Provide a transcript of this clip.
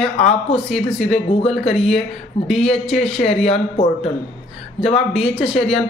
आपको सीधे सीधे गूगल करिए DHA Sharian portal. जब आप DHA Sharian